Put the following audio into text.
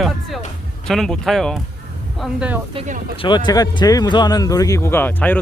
같이요. 저는 못 타요. 안 돼요. 잭이랑 같이. 제가 제일 무서워하는 놀이기구가 자유로.